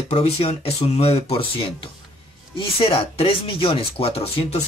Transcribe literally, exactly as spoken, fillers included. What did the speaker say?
Provisión es un nueve por ciento y será tres millones cuatrocientos.